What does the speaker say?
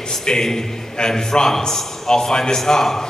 Spain, and France. Our finalists are